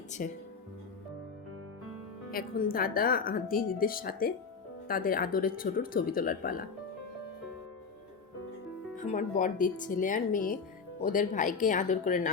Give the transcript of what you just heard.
দিচ্ছে। এখন দাদা আর দিদিদের সাথে তাদের আদরের ছোটর ছবি তোলার পালা। আমার বড়দির ছেলে আর মেয়ে ওদের ভাইকে আদর করে।